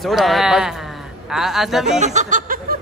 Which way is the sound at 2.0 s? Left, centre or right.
Right.